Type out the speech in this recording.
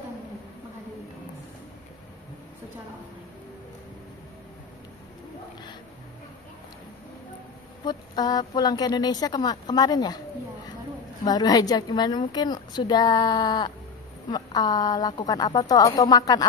Menghadiri kelas secara offline. Put, pulang ke Indonesia kemarin ya? Iya, baru aja. Baru aja. Gimana, mungkin sudah lakukan apa atau makan?